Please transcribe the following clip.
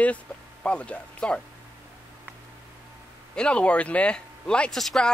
Is, but apologize. I'm sorry. In other words, man, like, subscribe.